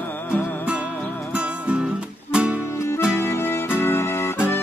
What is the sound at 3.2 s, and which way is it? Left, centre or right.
Music, left.